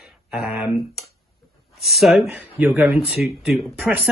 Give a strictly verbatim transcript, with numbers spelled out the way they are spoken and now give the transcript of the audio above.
Um, so you're going to do a press